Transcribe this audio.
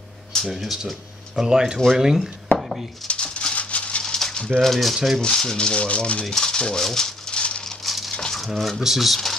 So just a light oiling, maybe barely a tablespoon of oil on the foil. This is